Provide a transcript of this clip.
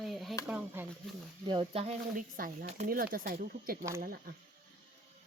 ให้กล้องแพนให้ดู เดี๋ยวจะให้น้องดิ๊กใส่ละทีนี้เราจะใส่ทุกๆ7 วันแล้วล่ะอะ